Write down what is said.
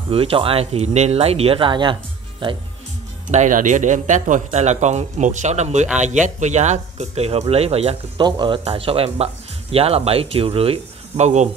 Gửi cho ai thì nên lấy đĩa ra nha. Đấy. Đây là đĩa để em test thôi. Đây là con 1650 AZ với giá cực kỳ hợp lý và giá cực tốt ở tại shop em, giá là 7,5 triệu, bao gồm.